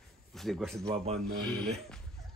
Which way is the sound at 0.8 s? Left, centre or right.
Centre.